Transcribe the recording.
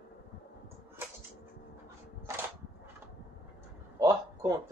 Ó,